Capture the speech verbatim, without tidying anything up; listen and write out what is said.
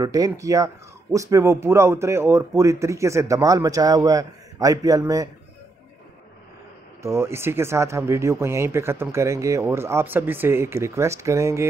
Retain किया, उस पर वो पूरा उतरे और पूरी तरीके से धमाल मचाया हुआ है I P L में। तो इसी के साथ हम वीडियो को यहीं पे ख़त्म करेंगे और आप सभी से एक रिक्वेस्ट करेंगे।